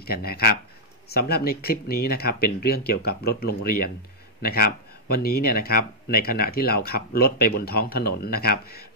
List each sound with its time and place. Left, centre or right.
0.0 s speech: left